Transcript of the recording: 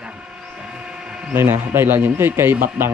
Đây nè, đây là những cái cây bạch đằng.